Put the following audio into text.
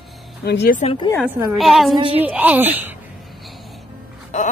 Um dia sendo criança, na verdade. É, um dia, é.